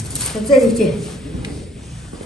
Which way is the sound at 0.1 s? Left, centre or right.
Centre.